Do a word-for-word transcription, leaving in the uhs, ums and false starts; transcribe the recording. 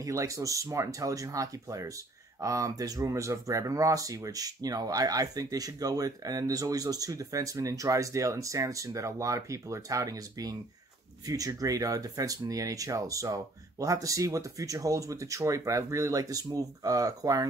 He likes those smart, intelligent hockey players. Um, there's rumors of grabbing Rossi, which, you know, I, I think they should go with. And then there's always those two defensemen in Drysdale and Sanderson that a lot of people are touting as being future great uh, defensemen in the N H L. So we'll have to see what the future holds with Detroit, but I really like this move, uh, acquiring